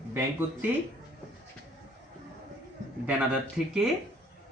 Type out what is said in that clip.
Bank কর্তৃক দেনাদার থেকে।